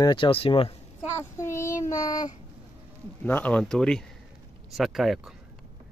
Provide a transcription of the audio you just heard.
Ćao svima. Ćao svima. Na avanturi sa kajakom.